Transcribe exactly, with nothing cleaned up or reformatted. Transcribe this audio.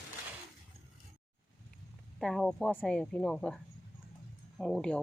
ตาบ่พอใส่พี่น้องก็ หมูเดียว